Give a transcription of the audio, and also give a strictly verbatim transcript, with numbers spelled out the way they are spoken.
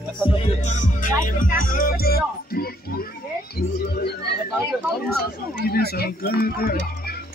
Vai ficar isso aqui, ó. É, You've been so good, girl.